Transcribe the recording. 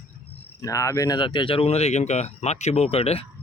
ને આ બેને તો અત્યારે ચરવું નથી, કેમ કે માખી બહુ કરડે.